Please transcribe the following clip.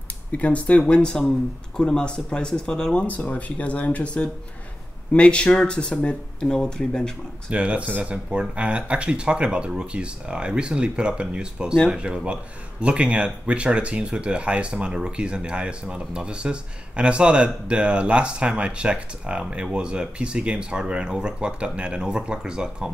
You can still win some Cooler Master prizes for that one. So if you guys are interested, make sure to submit in all three benchmarks. Yeah, that's important. Actually, talking about the rookies, I recently put up a news post on about looking at which are the teams with the highest amount of rookies and the highest amount of novices. And I saw that the last time I checked, it was PC Games Hardware and Overclock.net and Overclockers.com.